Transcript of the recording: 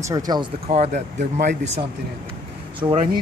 Sensor tells the car that there might be something in there. So what I need